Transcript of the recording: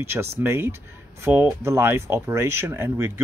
We just made for the live operation, and we're